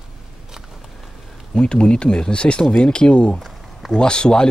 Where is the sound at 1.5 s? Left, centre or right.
Left.